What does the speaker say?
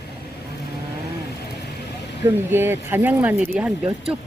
아, 그럼 이게 단양 마늘이 한 몇 쪽